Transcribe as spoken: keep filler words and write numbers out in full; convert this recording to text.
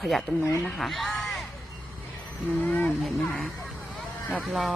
ขยะตรงนู้นนะคะ นู่นเห็นไหมคะ รอบๆ